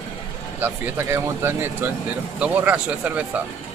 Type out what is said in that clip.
La fiesta que montan esto entero. Todo borracho de cerveza.